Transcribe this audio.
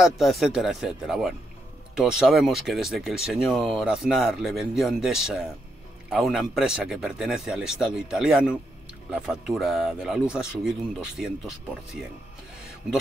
Etcétera, etcétera. Bueno, todos sabemos que desde que el señor Aznar le vendió Endesa a una empresa que pertenece al Estado italiano, la factura de la luz ha subido un 200%. Un